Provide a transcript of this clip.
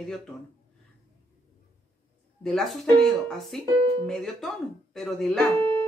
Medio tono. De la sostenido a si, medio tono, pero de la.